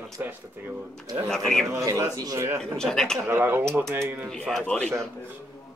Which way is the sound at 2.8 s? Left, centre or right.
Centre.